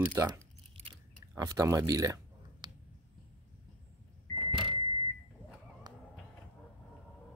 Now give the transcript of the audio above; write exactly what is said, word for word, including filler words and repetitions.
Пульта автомобиля.